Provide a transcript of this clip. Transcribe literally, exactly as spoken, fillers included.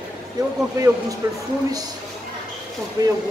Eu comprei alguns perfumes, comprei alguns.